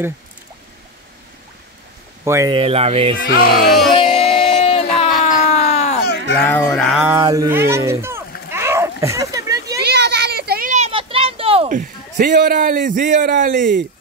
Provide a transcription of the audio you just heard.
Pues la bestia. La Orali. Sí, Orali, seguile demostrando. Sí, Orali, sí, Orali.